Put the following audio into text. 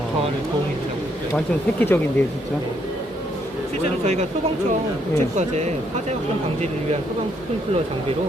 저하를 도움이 된다고. 완전 획기적인데요, 진짜. 실제로 저희가 소방청 국책과제 화재 확산 방지를 위한 소방 스프링클러 장비로.